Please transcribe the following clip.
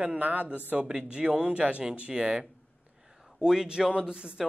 Nada sobre de onde a gente é. O idioma do sistema.